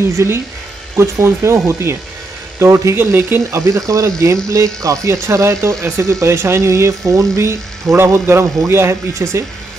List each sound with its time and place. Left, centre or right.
0.2 s speech: right
3.6 s speech: right